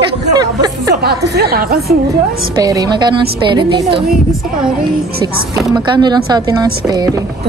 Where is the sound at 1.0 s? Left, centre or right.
Right.